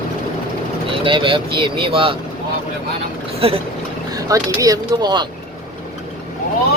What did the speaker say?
นี่ได้แบบขี่มีบ่ บ่บ่ได้มานำ เอาจีพีมันก็บ่ห้อง โอ้